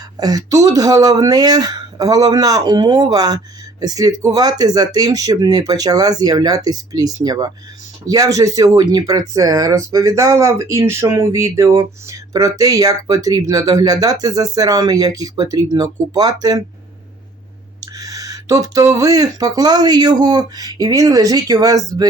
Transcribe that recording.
Тут головна умова — слідкувати за тим, щоб не почала з'являтись пліснява. Я вже сьогодні про це розповідала в іншому відео, про те, як потрібно доглядати за сирами, як їх потрібно купати. Тобто ви поклали його, і він лежить у вас.